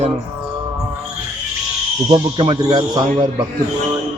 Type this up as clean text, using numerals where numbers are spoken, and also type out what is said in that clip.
ఉప ముఖ్యమంత్రి గారు స్వామివారి భక్తులు.